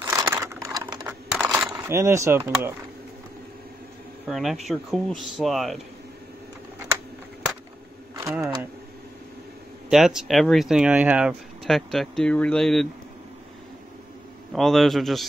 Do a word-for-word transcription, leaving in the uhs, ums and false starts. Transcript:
And this opens up for an extra cool slide. Alright. That's everything I have Tech Deck Dude related. All those are just